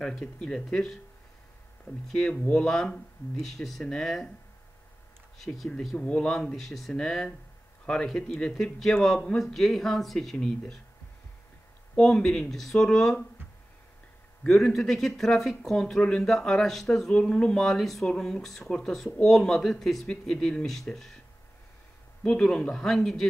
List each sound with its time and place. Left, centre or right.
0.0 s speech: centre
2.4 s speech: centre
5.4 s speech: centre
5.9 s speech: centre
6.2 s speech: centre
11.9 s speech: centre
14.5 s speech: centre
22.2 s speech: centre